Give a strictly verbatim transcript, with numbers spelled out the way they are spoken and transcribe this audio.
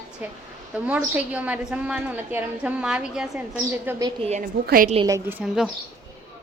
છે. તો મોડું થઈ ગયું અમારે જમવાનું ને અત્યારે અમે જમવા આવી ગયા છે ને સંજય જો બેઠી છે અને ભૂખા એટલી લાગી છે, આમ જો.